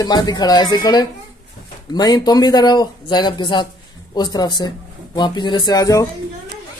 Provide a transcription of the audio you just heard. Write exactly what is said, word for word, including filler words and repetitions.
मादी खड़ा ऐसे खड़े। मैं तुम भी इधर आओ ज़ैनब के साथ, उस तरफ से वहाँ पिंजरे से आ जाओ।